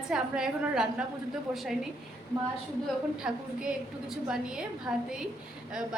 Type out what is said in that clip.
আচ্ছা, আমরা এখনো রান্না পর্যন্ত বসাইনি। মা শুধু এখন ঠাকুরকে একটু কিছু বানিয়ে ভাতেই।